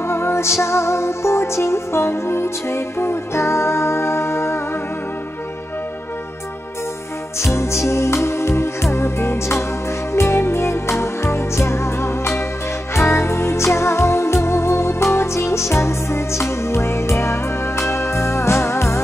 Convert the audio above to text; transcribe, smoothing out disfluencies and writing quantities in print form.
烧不尽，风雨吹不倒。青青河边草，绵绵到海角。海角路不尽，相思情未了。